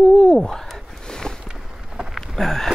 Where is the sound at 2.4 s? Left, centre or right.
Centre.